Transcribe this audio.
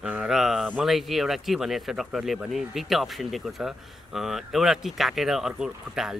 र मलाई चाहिँ एउटा के भनेको छ डक्टरले भने दुईवटा अप्सन दिएको छ, एउटा कि काटेर अर्को खुट्टा हाल्ने।